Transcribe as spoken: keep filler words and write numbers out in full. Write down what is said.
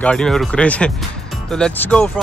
गाड़ी में रुक रहे थे। तो let's go from.